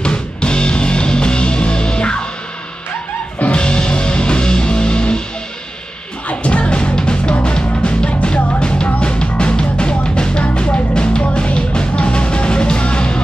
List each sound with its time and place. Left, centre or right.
0.0 s music: left
3.3 s music: left
6.2 s music: left